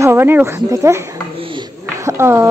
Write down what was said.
ভবনের ওখান থেকে।